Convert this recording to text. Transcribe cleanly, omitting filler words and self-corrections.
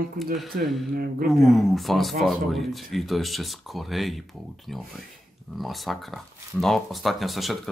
Kurde, w tym, w grupie. Uuu, fans favourite. I to jeszcze z Korei Południowej. Masakra. No, ostatnia saszetka.